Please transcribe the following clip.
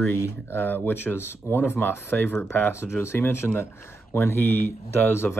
Which is one of my favorite passages. He mentioned that when he does